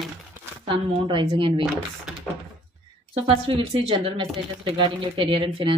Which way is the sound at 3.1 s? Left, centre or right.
Right.